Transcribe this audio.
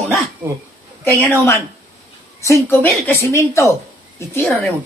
Na. Oh. Kay nga naman, 5,000 ka simento. Itira na mo.